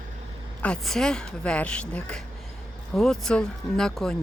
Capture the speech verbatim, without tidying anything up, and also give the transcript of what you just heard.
А це вершник, гуцул на коні.